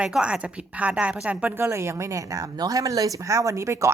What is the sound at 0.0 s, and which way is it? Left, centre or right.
Speech, centre.